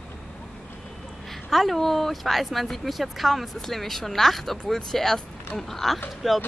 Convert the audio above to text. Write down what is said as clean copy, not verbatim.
Hallo, ich weiß, man sieht mich jetzt kaum. Es ist nämlich schon Nacht, obwohl es hier erst um 8, glaube